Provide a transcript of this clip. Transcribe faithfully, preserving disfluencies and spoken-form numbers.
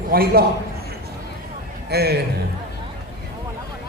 ขออีกรอบ เออ